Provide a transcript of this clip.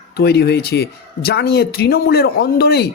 তৈরি হয়েছে, যা নিয়ে তৃণমূলের অন্দরেই।